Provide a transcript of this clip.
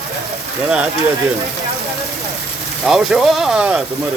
ઘણા સાચી વાત છે. આવશે હો, હા, તમારે.